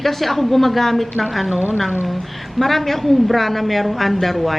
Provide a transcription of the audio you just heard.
Kasi ako gumagamit ng ano, ng marami akong bra na merong underwire.